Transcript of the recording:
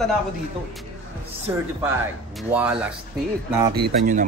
Na ako dito. Certified Walastik. Nakakita nyo naman.